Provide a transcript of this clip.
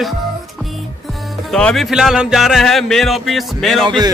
तो अभी फिलहाल हम जा रहे हैं main office.